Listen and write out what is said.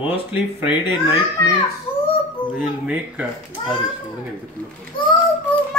Mostly Friday night means we'll make. அது விடுங்க, இதுக்குள்ள போதும்.